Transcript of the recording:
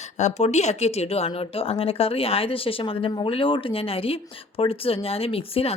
പൊടിയാക്കിയിട്ട് ഇടുവാണ് കേട്ടോ. അങ്ങനെ കറി ആയതിനു ശേഷം അതിന്റെ മുകളിലോട്ട് ഞാൻ അരി പൊടിച്ചത് ഞാൻ മിക്സിയിലാണ്.